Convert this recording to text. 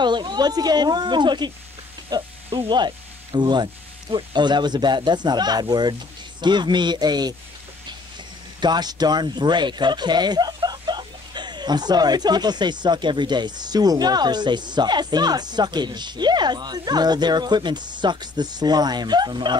Like, once again, we're talking. What? What? Oh, that was a bad. That's not a bad word. Give me a gosh darn break, okay? I'm sorry. People say suck every day. Sewer workers say suck. they Yeah, suck. Need suckage. Yeah. No, their equipment sucks the slime from our.